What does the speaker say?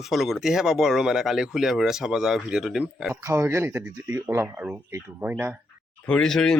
Follow কৰি তেতিয়াহে পাব। আৰু মানে কালি খুলীয়া ভৰিয়া চাব যোৱা ভিডিঅ'টো দিম। ভাত খোৱা হৈ গ'ল, এতিয়া ডিউটি ওলাম। আৰু এইটো মইনা ভৰি চৰি।